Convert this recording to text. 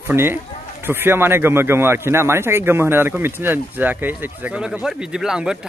फोरनि थुफिया माने गोमो गोमो आरोखि ना, मानि थाखाय गोमो होनाय जादों मिथिनाय जायाखै, जायखिजाया लोगोफोर। बिदिब्ला आंबो।